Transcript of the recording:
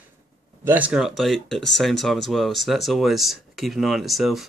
That's going to update at the same time as well, so that's always keeping an eye on itself.